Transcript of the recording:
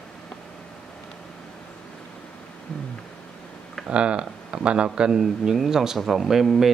Bạn nào cần những dòng sản phẩm.